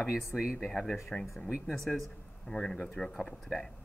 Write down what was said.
Obviously, they have their strengths and weaknesses, and we're going to go through a couple today.